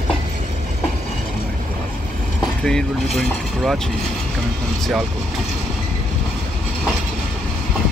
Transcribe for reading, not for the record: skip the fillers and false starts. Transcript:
Oh my God. The train will be going to Karachi, coming from Sialkot.